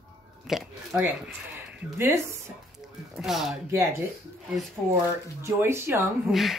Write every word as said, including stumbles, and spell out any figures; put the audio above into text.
Okay. Okay. This uh, gadget is for Joyce Young, who